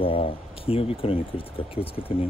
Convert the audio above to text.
が金曜日からに来るとか気をつけてね。